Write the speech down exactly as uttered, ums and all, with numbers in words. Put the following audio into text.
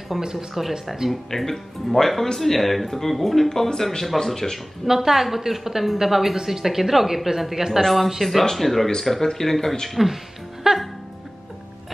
Pomysłów skorzystać. Jakby moje pomysły nie, jakby to był główny pomysł, ja bym się bardzo cieszył. No tak, bo ty już potem dawałeś dosyć takie drogie prezenty. Ja starałam się... Strasznie drogie, skarpetki, rękawiczki.